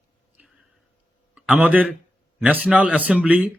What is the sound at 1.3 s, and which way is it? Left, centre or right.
A man's voice, right.